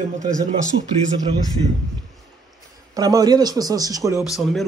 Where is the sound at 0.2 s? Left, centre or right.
Right.